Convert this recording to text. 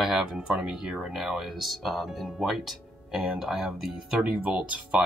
I have in front of me here right now is in white, and I have the 30 volt 5